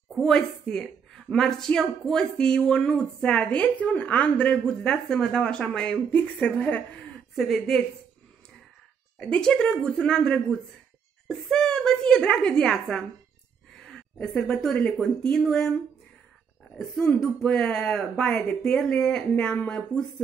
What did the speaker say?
Costi, Marcel Costi Ionuț, să aveți un an drăguț. Dați să mă dau așa mai un pic să vedeți. De ce drăguț, un an drăguț? Să vă fie dragă viața. Sărbătorile continuă. Sunt după baia de perle, mi-am pus